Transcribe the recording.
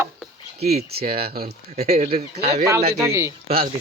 কি ইচ্ছা এখন? এটা খাবেন নাকি? পালতি থাকি। পালতি।